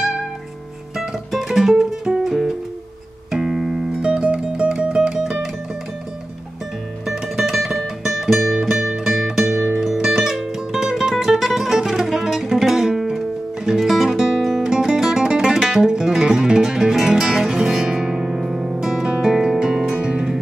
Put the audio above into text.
(no speech)